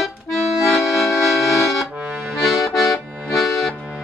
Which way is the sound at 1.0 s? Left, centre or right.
Left.